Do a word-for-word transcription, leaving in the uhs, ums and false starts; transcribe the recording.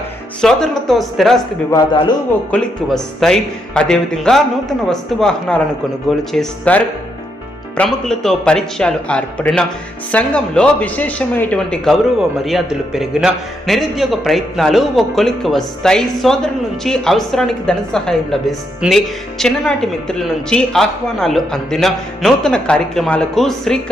సోదరులతో స్థిరాస్తి వివాదాలు ఓ కొలిక్కి వస్తాయి. అదేవిధంగా నూతన వస్తువాహనాలను కొనుగోలు చేస్తారు. ప్రముఖులతో పరిచయాలు ఏర్పడిన సంఘంలో విశేషమైనటువంటి గౌరవ మర్యాదలు పెరిగిన నిరుద్యోగ ప్రయత్నాలు ఓ కొలిక్కి వస్తాయి. సోదరుల నుంచి అవసరానికి ధన సహాయం లభిస్తుంది. చిన్ననాటి మిత్రుల నుంచి ఆహ్వానాలు అందిన నూతన కార్యక్రమాలకు శ్రీ.